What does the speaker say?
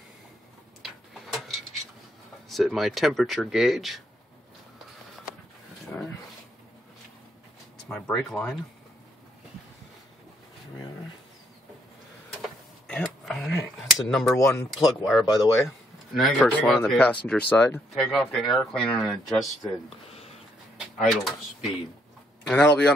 Set my temperature gauge. It's my brake line. Here we are. Yep, all right. That's a number one plug wire, by the way. First Now you can take off one on the passenger side. the air cleaner and adjust the idle speed. And that'll be on.